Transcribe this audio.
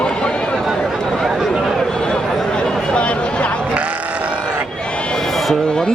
So.